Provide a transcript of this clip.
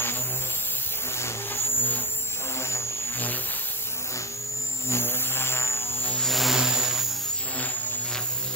(no speech)